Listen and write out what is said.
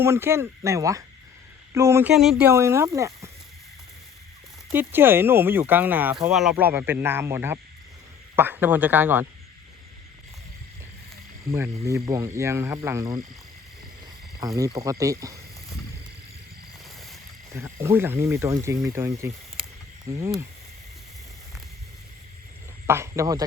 มันแค่ไหนวะ รูมันแค่นิดเดียวเองนะครับเนี่ย ติดเฉยหนูมาอยู่กลางนาเพราะว่ารอบๆมันเป็นน้ำหมดนะครับ ไปเดี๋ยวผมจัดการก่อน เหมือนมีบ่วงเอียงนะครับ หลังนู้น หลังนี้ปกติ แต่นะโอ้ยหลังนี้มีตัวจริงๆมีตัวจริงๆ ไปเดี๋ยวผมจะ